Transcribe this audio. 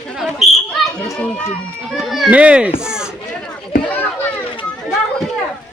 Miss.